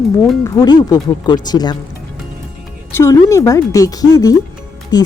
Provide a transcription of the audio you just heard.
মন ভরে উপভোগ করছিলাম। চলুন এবার দেখিয়ে দিই।